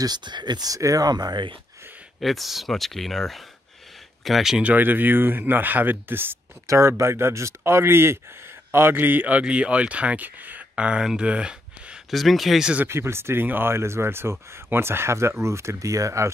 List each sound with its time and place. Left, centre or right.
0.7 s speech: right
2.2 s speech: centre
4.6 s speech: right
6.7 s speech: right
9.4 s speech: centre
10.8 s speech: centre
11.1 s a sound: centre
12.1 s speech: centre
12.8 s speech: right